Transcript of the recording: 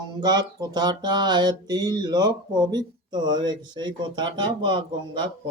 গঙ্গা কথাটা তিন লোক পবিত্র হবে, সেই কথাটা বা গঙ্গা।